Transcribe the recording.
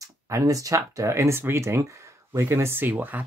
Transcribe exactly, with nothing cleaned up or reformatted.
And in this chapter, in this reading, we're going to see what happens.